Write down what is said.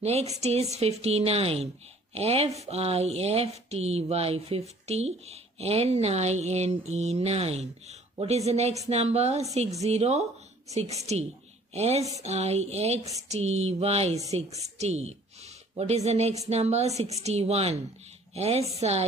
Next is 59. F-I-F-T-Y 50, N-I-N-E 9. What is the next number? 60, 60. S-I-X-T-Y 60. What is the next number? 61.